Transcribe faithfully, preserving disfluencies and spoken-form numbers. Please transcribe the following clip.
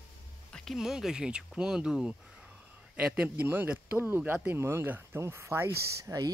Aqui manga, gente, quando é tempo de manga, todo lugar tem manga. Então faz aí.